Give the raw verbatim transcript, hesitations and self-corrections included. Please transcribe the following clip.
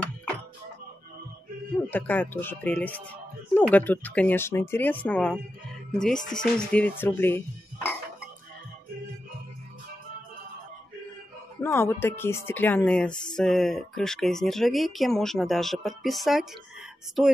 Ну, такая тоже прелесть. Много тут, конечно, интересного. двести семьдесят девять рублей. Ну, а вот такие стеклянные с крышкой из нержавейки можно даже подписать. Стоит